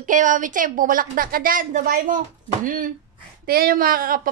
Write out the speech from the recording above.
Kay Mami Chay, bumalakdak ka dyan sa bahay mo. Tingnan yung mga.